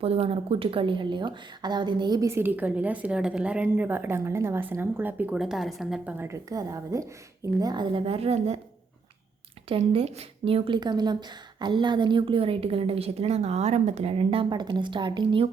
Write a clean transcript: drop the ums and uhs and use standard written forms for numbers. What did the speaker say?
பொதுவான ஒரு கூற்றுக்கேள்விகள்லையோ, அதாவது இந்த ஏபிசிடி கேள்வியில் சில இடத்துல ரெண்டு இடங்களில் இந்த வசனம் குழப்பி கூட தர சந்தர்ப்பங்கள் இருக்குது. அதாவது இந்த அதில் வர்ற அந்த ரெண்டு நியூக்ளிக் அமிலம் அல்லாத நியூக்ளியோரைட்டுகள்ன்ற விஷயத்தில் நாங்கள் ஆரம்பத்தில் ரெண்டாம் பாடத்தில் ஸ்டார்டிங்.